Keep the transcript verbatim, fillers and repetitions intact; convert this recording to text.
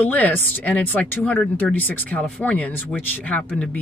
List, and it's like two hundred thirty-six Californians, which happen to be